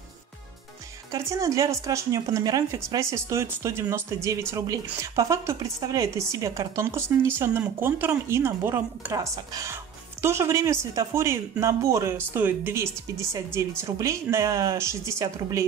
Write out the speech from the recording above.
Картина для раскрашивания по номерам в Фикспрайсе стоит 199 рублей. По факту представляет из себя картонку с нанесенным контуром и набором красок. В то же время в светофоре наборы стоят 259 рублей, на 60 рублей.